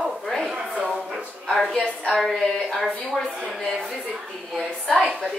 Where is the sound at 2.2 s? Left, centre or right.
Centre.